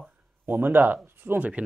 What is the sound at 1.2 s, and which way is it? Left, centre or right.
Speech, right.